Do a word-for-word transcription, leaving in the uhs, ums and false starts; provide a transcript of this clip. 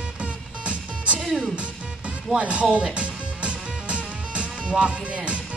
Two, one, hold it. Walk it in.